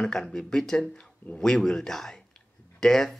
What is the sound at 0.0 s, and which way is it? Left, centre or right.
Speech, centre.